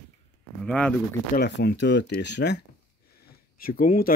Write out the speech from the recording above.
Rádugok egy telefon töltésre, és akkor mutatjuk.